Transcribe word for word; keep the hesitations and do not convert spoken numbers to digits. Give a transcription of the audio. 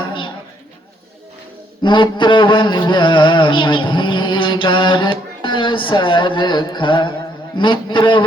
मित्र वनव्यामध्ये गार सारखा मित्र.